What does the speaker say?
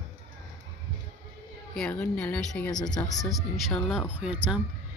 Yəqin nələrsə yazacaqsınız. İnşallah oxuyacağam.